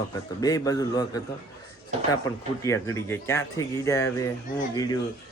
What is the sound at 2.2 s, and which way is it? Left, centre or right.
Speech, centre.